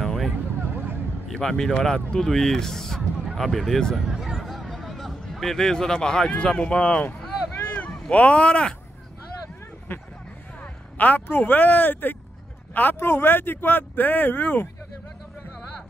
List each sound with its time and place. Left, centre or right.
0.0 s vehicle: centre
1.3 s speech: centre
8.1 s speech: left
10.6 s speech: left